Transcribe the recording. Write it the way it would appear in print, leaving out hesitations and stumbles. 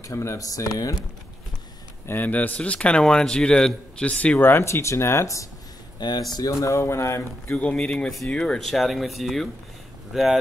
Coming up soon. And so just kind of wanted you to just see where I'm teaching at. So you'll know when I'm Google meeting with you or chatting with you that